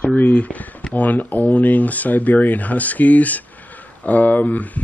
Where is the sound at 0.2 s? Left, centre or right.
Left.